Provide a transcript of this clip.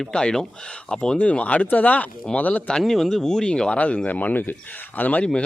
Shift ஆகிடும். அப்போ வந்து அடுத்ததாக முதல்ல தண்ணி வந்து ஊறி இங்கே வராது இந்த மண்ணுக்கு. அந்த மாதிரி மிக.